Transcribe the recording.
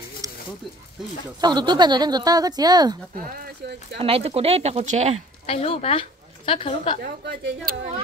Sao tụi tôi bây giờ đang tao cái gì? Mày tôi có đây bẹo có trẻ. Ai lu ba? Sao khẩu lúc.